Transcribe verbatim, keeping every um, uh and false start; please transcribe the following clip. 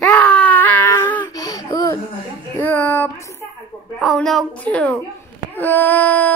Ah! Uh, oh no, two. Uh.